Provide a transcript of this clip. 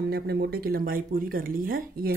हमने अपने मोढे की लंबाई पूरी कर ली है। ये।